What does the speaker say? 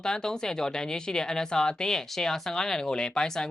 သန်း30ကျော်တန်ကြေးရှိတဲ့ အန်နဆာအသင်းရဲ့ရှယ်ယာ15ရာခိုင်နှုန်းကိုလည်းပိုင်ဆိုင်